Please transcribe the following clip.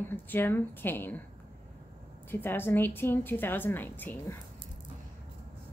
Jim Kane, 2018, 2019.